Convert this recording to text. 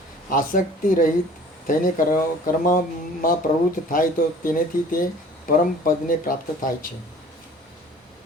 આસક્તિ રહિત થઈને કર્મમાં પ્રવૃત્ત થાય તો તેનેથી તે પરમપદને પ્રાપ્ત થાય છે.